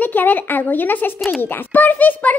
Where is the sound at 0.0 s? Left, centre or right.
Left.